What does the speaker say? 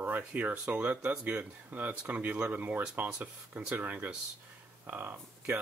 Right here, so that's good. That's going to be a little bit more responsive considering this gas.